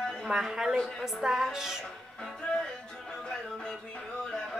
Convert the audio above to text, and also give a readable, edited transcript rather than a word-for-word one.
My highlight mustache.